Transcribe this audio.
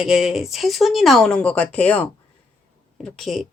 이게 새순이 나오는 것 같아요. 이렇게.